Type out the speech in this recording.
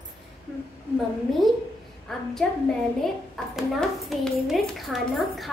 Mummy, अब जब मैंने अपना फेवरेट खाना खा।